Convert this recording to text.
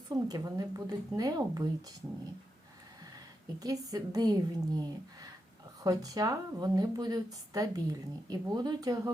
Стосунки вони будуть необичні, якісь дивні, хоча вони будуть стабільні і будуть.